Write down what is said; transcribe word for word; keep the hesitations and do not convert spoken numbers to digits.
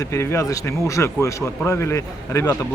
Перевязочные. Мы уже кое-что отправили. Ребята.